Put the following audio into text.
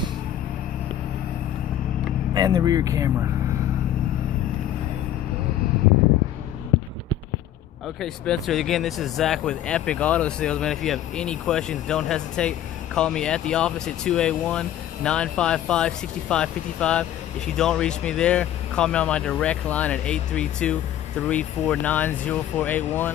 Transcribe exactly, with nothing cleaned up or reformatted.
And the rear camera. Okay, Spencer, again, this is Zach with Epic Auto Sales, man. If you have any questions, don't hesitate. Call me at the office at two eight one, nine five five, six five five five. If you don't reach me there, call me on my direct line at eight three two, three four nine, zero four eight one.